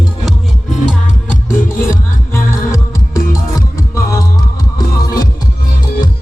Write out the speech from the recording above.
เห็นใจที่ว่าน้ำ บ่มี